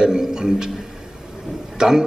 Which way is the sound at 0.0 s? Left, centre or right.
Right.